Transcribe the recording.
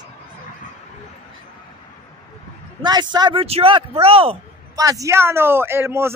Nice Cybertruck, bro. Paziano, El.